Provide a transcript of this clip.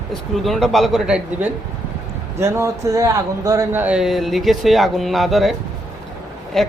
Screw দুটোটা ভালো করে tight দিবেন, যেন হচ্ছে যে আগুন ধরে না, লিকেজ হয়ে আগুন না ধরে। এক।